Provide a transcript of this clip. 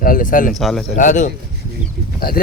చాలే చాలే. చాలే సరే. కాదు.